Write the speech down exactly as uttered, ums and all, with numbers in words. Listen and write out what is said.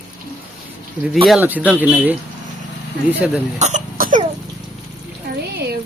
ఇది తీయాలి, సిద్ధం చిన్నది, ఇది తీసేద్దాం ఇది. అవి.